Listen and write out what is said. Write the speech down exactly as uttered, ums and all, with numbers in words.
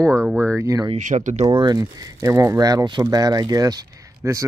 Where, you know, you shut the door and it won't rattle so bad, I guess. This is